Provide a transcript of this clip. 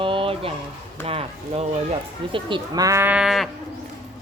ษอย่างหนักเลยแบบรู้สึกผิดมาก